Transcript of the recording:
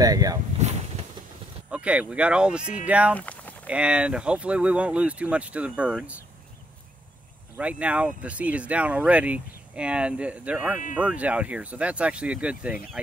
Bag out. Okay, we got all the seed down, and hopefully we won't lose too much to the birds. Right now, the seed is down already, and there aren't birds out here, so that's actually a good thing. I